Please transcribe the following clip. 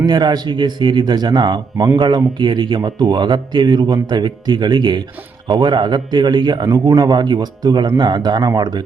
ಕನ್ಯಾ ರಾಶಿಗೆ ಸೇರಿದ ಜನ ಮಂಗಳಮುಖಿಯರಿಗೆ ಮತ್ತು ಅಗತ್ಯವಿರುವಂಥ ವ್ಯಕ್ತಿಗಳಿಗೆ ಅವರ ಅಗತ್ಯಗಳಿಗೆ ಅನುಗುಣವಾಗಿ ವಸ್ತುಗಳನ್ನು ದಾನ ಮಾಡಬೇಕು.